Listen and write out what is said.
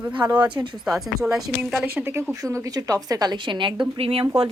ভালো আছেন, সুস্থ আছেন। চলে আসি মিম কালেকশন থেকে খুব সুন্দর কিছু টপসের কালেকশন, একদম প্রিমিয়াম কোয়ালিটি।